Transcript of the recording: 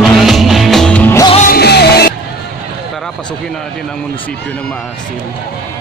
Tara, pasukin natin ang munisipyo ng Maasin.